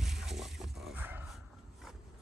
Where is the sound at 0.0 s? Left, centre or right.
Centre.